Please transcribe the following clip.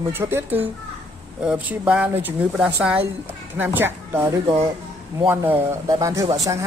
មួយឈុតទៀតគឺព្យាបាលនៅជំងឺផ្ដាសាយថ្នាំចាក់ឬក៏មាន់ដែលបានធ្វើវ៉ាក់សាំង។